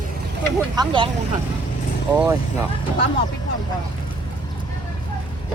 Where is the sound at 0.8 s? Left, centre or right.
Centre.